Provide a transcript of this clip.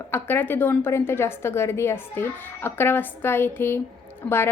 11 ते 2पर्यंत जास्त गर्दी असते. 11 वाजता इथे 12.